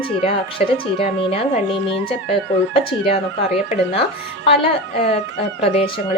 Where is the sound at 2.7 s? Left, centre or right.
Left.